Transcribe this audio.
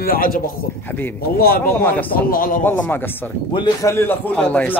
اللي عجبك خذ حبيبي. والله ما قصرت. الله على راسك. والله ما قصرت. واللي يخلي لك الله.